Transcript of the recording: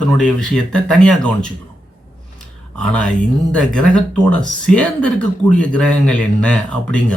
விஷயத்தை தனியாக கவனிச்சுக்கணும். ஆனால் இந்த கிரகத்தோட சேர்ந்து இருக்கக்கூடிய கிரகங்கள் என்ன அப்படிங்கிற.